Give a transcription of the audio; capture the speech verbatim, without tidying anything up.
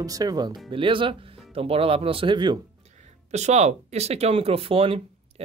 Observando, beleza? Então bora lá para o nosso review. Pessoal, esse aqui é um microfone.